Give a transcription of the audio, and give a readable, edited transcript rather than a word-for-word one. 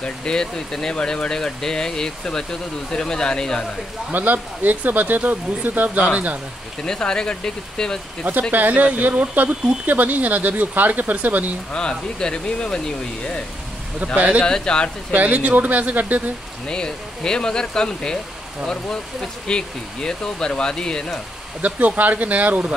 गड्ढे तो इतने बड़े बड़े गड्ढे हैं, एक से बचो तो दूसरे में जाना ही जाना है। मतलब एक से बचे तो दूसरी तरफ जाना ही जाना है। इतने सारे गड्ढे कितने अच्छा, पहले ये रोड तो अभी टूट के बनी है ना, जब ये उखाड़ के फिर से बनी है? हाँ, अभी गर्मी में बनी हुई है। अच्छा, पहले 4 से 6 पहले की रोड में ऐसे गड्ढे थे? नहीं थे, मगर कम थे। और वो कुछ ठीक थी। ये तो बर्बादी है ना, जबकि उखाड़ के नया रोड।